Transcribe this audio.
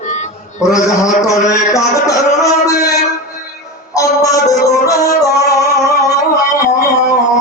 ওরা যাহা করে কান নবী। আম্মাদ।